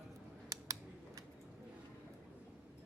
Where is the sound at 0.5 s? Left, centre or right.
Right.